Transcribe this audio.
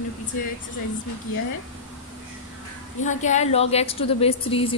पीछे एक्सरसाइजेस में किया है। यहाँ क्या है, log x to the base 3 is।